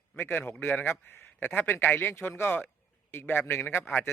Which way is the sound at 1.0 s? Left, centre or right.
Left.